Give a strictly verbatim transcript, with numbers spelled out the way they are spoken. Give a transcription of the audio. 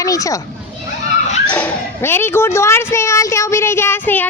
છે. Very good, દોડ સ્નેહલ, ત્યાં ઊભી રહી જા સ્નેહલ.